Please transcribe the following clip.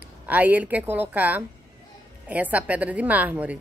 Aí ele quer colocar essa pedra de mármore.